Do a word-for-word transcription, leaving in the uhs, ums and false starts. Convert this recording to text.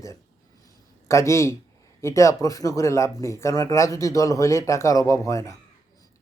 দেন। কাজেই এটা প্রশ্ন করে লাভ নেই, কারণ একটা রাজনৈতিক দল হলে টাকার অভাব হয় না।